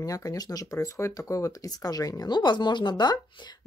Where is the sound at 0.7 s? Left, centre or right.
Left.